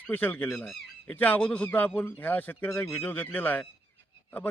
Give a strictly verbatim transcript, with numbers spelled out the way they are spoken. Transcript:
Special केलेला आहे. याच्या अगोदरसुद्धा आपण ह्या शेतकऱ्याचा एक व्हिडिओ घेतलेला आहे.